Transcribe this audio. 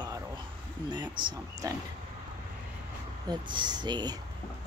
Bottle. And that's something. Let's see.